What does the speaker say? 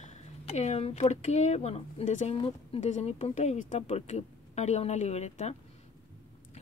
¿Por qué? Bueno, desde mi punto de vista, ¿por qué haría una libreta?